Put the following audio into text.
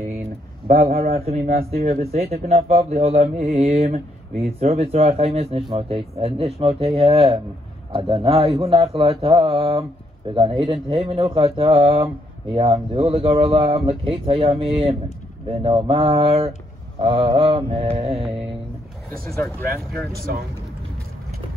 בעל הרחמים מסתיר בסתר כנפיו לעולמים, וייצור בצרור החיים את נשמותיהם. אדוני הוא נחלתם, בגן עדן תהא מנוחתם, ויעמדו לגורלם לקץ הימים, ונאמר אמן. This is our grandparents' song.